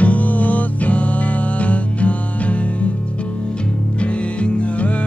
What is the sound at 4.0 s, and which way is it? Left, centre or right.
Music, left.